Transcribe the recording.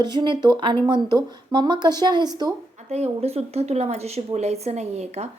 अर्जुन येतो आणि म्हणतो, मम्मा कशी आहेस तू? आता एवढं सुद्धा तुला माझ्याशी बोलायचं नाही आहे का?